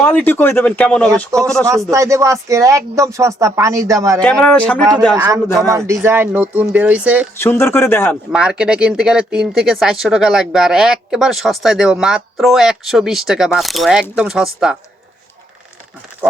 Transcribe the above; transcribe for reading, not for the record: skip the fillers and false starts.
Quality কই দেবেন কেমন হবে, এত কতটা সুন্দর। সস্তায় দেবো আজকে, একদম সস্তা, পানির দাম। আর ক্যামেরার সামনে একটু দেখান, সামনে দেখান, হ্যাঁ। ডিজাইন নতুন বেরোইছে, সুন্দর করে দেখান। মার্কেটে কিনতে গেলে 300 থেকে 400 টাকা লাগবে, আর একেবারে সস্তায় দেবো মাত্র 120 টাকা, মাত্র একদম সস্তা।